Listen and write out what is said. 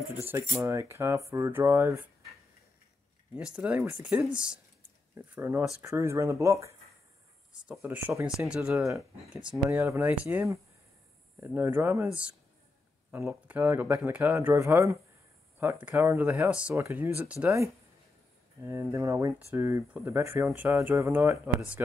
To just take my car for a drive yesterday with the kids. Went for a nice cruise around the block. Stopped at a shopping centre to get some money out of an ATM. Had no dramas. Unlocked the car, got back in the car, drove home. Parked the car under the house so I could use it today. And then when I went to put the battery on charge overnight, I discovered